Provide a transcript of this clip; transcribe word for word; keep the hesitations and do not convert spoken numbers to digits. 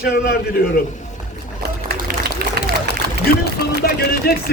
Başarılar diliyorum. Günün sonunda göreceksiniz.